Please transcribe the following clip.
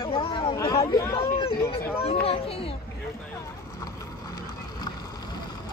How you doing?